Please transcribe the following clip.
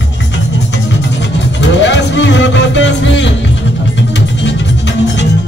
SP ọkọ̀ tẹ́sí.